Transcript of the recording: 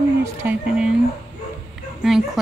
Just type it in and then click.